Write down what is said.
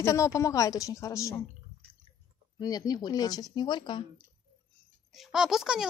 Оно помогает очень хорошо. Нет, не горько. Лечит. Не горько? А, пускай они.